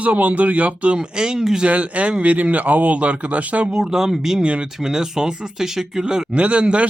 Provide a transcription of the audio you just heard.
Zamandır yaptığım en güzel, en verimli av oldu arkadaşlar. Buradan BİM yönetimine sonsuz teşekkürler. Neden?